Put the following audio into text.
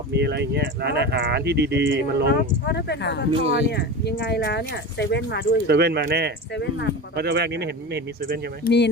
มีอะไรอย่างเงี้ยร้านอาหารที่ดีๆ มันลง เพราะถ้าเป็นปตทเนี่ยยังไงแล้วเนี่ยเซเว่นมาด้วยอยู่ เซเว่นมาแน่ เซเว่นมากับปต เพราะละแวกนี้ไม่เห็นมีเซเว่นใช่ไหม มี